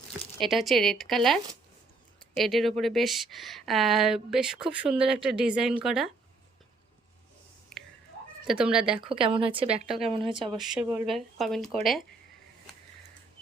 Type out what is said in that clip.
এটা হচ্ছে red colour, এটার উপরে বেশ বেশ খুব সুন্দর একটা ডিজাইন করা। তো তোমরা দেখো কেমন হয়েছে, ব্যাগটাও কেমন হয়েছে অবশ্যই বলবে কমেন্ট করে।